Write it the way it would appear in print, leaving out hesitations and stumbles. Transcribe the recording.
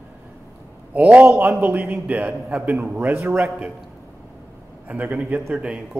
All unbelieving dead have been resurrected, and they're going to get their day in court.